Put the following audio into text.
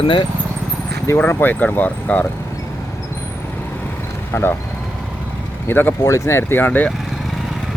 ഇതികൂടെ പോയേക്കാണ് car കണ്ടോ. ഇതൊക്കെ പൊളിച്ച് നിരത്തിക്കാണ്ട്.